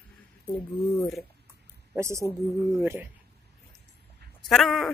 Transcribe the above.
Nyebur. Proses nyebur. Sekarang.